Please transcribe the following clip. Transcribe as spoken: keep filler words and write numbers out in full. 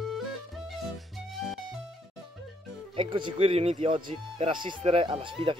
Eccoci qui riuniti oggi per assistere alla sfida.